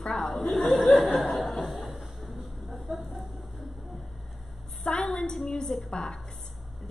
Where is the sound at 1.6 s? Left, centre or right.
Centre.